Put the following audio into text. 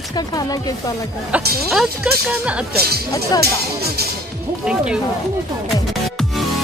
आज का खाना कैसा लगा? आज का खाना अच्छा। अच्छा था। Thank you.